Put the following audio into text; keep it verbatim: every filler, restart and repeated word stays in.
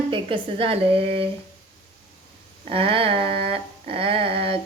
ते कसं झालंय. आ, आ.